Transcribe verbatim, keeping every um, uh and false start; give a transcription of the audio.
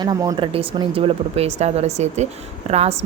நம்ம ஒன்றரை டீஸ்பூன் இஞ்சி வெள்ளைப்பூண்டு பேஸ்ட்டாக அதோட சேர்த்து ராஸ்.